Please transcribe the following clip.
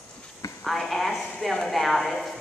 I asked them about it.